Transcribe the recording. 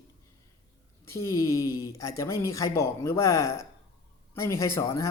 ที่อาจจะไม่มีใครบอกหรือว่า ไม่มีใครสอนนะครับ